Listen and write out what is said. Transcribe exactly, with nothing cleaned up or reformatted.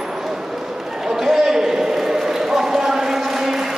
Okay, off down the beach.